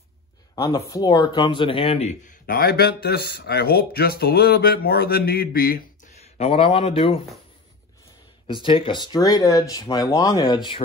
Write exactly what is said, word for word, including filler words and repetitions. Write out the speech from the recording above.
on the floor comes in handy. Now I bent this, I hope, just a little bit more than need be. Now what I want to do is take a straight edge, my long edge.